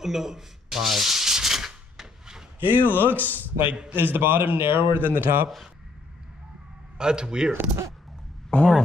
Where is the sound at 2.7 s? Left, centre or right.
Left.